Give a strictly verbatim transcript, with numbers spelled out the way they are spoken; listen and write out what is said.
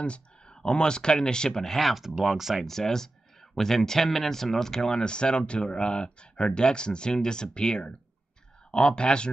Almost cutting the ship in half, the blog site says. Within ten minutes, the North Carolina settled to her, uh, her decks and soon disappeared. All passengers